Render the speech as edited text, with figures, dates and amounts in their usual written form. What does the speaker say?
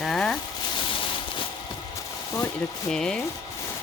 또 이렇게.